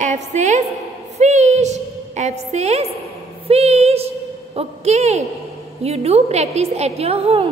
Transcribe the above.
F says fish. F says fish. Okay. You do practice at your home.